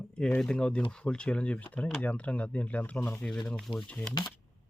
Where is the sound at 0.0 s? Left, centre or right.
Centre.